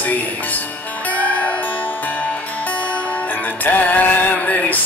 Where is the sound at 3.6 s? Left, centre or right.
Left.